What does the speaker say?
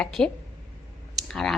রাখে। আর।